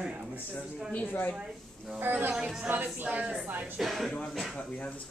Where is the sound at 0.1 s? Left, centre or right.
Right.